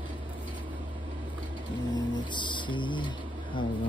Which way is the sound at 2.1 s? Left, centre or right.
Centre.